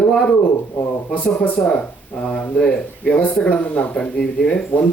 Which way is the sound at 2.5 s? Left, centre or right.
Left.